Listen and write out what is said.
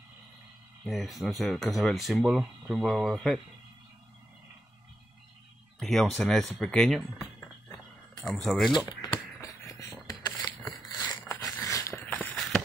No se alcanza a ver el símbolo de Boba Fett. Aquí vamos a tener este pequeño. Vamos a abrirlo.